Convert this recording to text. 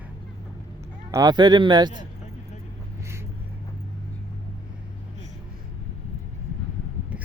Aferin Mert.